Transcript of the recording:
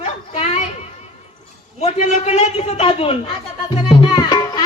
काय? मोठे लोक नाही दिसत अजून. आता तसं नाही ना.